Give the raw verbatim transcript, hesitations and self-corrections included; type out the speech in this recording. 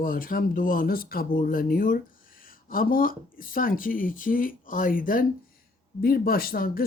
Var. Hem duanız kabulleniyor ama sanki iki aydan bir başlangıç.